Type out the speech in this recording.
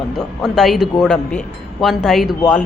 ಒಂದು 5 ಗೋಡಂಬಿ, ಒಂದು 5.